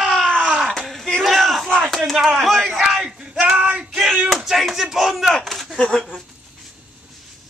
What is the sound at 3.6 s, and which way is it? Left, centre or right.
Female singing, right.